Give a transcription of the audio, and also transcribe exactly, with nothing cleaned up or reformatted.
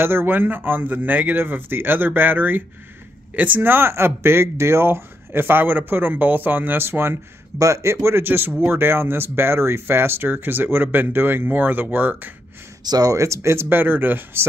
Other one on the negative of the other battery. It's not a big deal if I would have put them both on this one, but it would have just wore down this battery faster because it would have been doing more of the work. So it's, it's better to